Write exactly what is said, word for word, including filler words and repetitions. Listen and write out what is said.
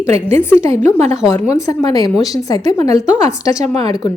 Pregnancy టైంలో మన hormones and మన ఎమోషన్స్ అయితే మనలతో అష్టచమ్మ ఆడుకుంటాయి.